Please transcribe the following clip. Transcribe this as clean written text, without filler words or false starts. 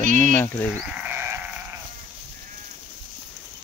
అన్నీ మేకలు ఇవి.